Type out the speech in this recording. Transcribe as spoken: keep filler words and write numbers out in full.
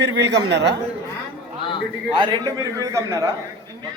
మీరు వీళ్ళు కమ్మినారా? ఆ రెండు మీరు వీళ్ళు కమ్మినారా?